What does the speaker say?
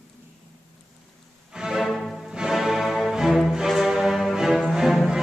(no speech)